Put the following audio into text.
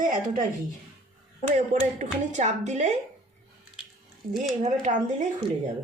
এতটা ঘি তবে ওপরে একটুখানি চাপ দিলে, দিয়ে এইভাবে টান দিলেই খুলে যাবে।